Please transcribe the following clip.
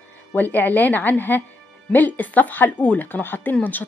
والإعلان عنها ملء الصفحة الأولى. كانوا حاطين.